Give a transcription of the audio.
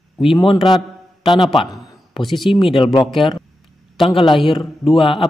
Wimonrat Tanapan, posisi middle blocker, tanggal lahir 2